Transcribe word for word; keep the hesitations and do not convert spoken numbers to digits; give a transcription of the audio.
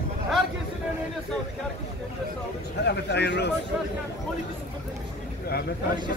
Herkesin emeğine sağlık, herkesin eline sağlık. Evet, hayırlı olsun. Başlarken on iki sıfır demiştik. Evet.